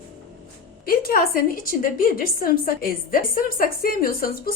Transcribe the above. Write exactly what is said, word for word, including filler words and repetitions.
Bir kasenin içinde bir diş sarımsak ezdim. Sarımsak sevmiyorsanız bu